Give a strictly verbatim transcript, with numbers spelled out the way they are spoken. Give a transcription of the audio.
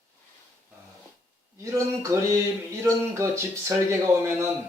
어, 이런 그림, 이런 그 집 설계가 오면은.